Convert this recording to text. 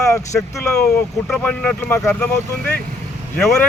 శక్తులు కుట్ర పడినట్లు మాకు అర్థమవుతుంది. ఎవరైనా.